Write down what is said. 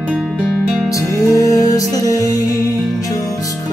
Tears that angels.